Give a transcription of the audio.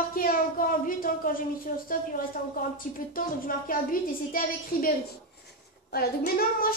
Marqué encore un but, hein, quand j'ai mis sur stop, il me restait encore un petit peu de temps, donc j'ai marqué un but et c'était avec Ribéry. Voilà, donc maintenant moi.